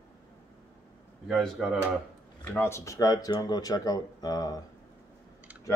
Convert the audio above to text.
You guys gotta, if you're not subscribed to him, go check out.